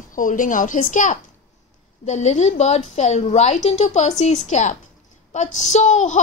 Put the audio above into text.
holding out his cap. The little bird fell right into Percy's cap, but so